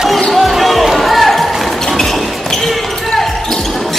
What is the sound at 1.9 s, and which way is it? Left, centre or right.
Basketball bounce, centre.